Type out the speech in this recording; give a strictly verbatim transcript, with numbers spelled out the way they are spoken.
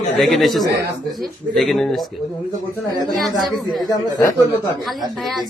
ডেকে নিয়ে এসেছে, ডেকে নিয়ে এসেছে। উনি তো বলছেন না, খালিদ ভাইয়া।